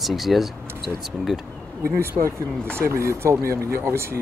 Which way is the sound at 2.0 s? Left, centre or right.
Right.